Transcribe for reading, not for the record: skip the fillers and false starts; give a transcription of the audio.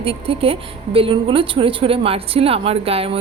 দিক থেকে বেলুনগুলো ছুঁড়ে ছুঁড়ে মারছিল আমার গায়ের মধ্যে।